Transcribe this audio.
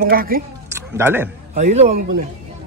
Pongas aquí. Dale. Ahí lo vamos a poner.